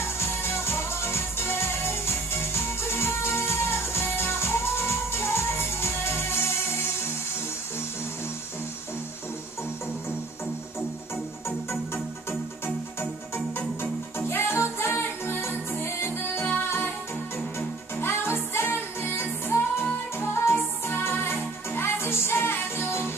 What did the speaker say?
In a hopeless place. We found love in a hopeless place. Yellow diamonds in the light, and we're standing side by side as your shadow.